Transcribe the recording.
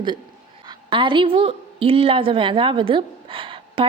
அறிவு இல்லாதவன், அதாவது.